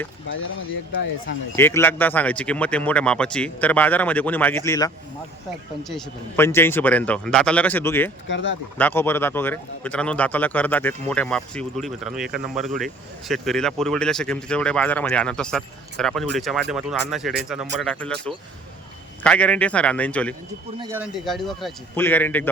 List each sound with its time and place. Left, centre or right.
1.5 s a man's voice: centre
5.9 s a man's voice: centre
8.3 s speech: left
8.8 s a man's voice: centre
20.7 s a man's voice: centre